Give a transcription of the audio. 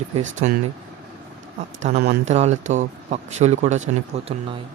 వేస్తుంది. తన మంత్రాలతో పక్షులు కూడా చనిపోతున్నాయి.